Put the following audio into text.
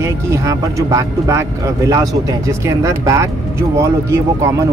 है कि यहाँ पर जो back to back Vilas होते हैं, जिसके अंदर बैक जो वॉल होती है वो कॉमन।